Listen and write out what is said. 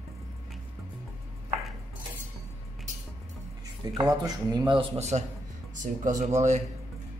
Špikovat už umíme, to jsme se si ukazovali.